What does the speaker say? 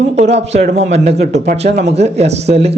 ഒരു അപ്സൈഡ് മൊമെന്റിന് കിട്ടും. പക്ഷേ നമുക്ക് SL.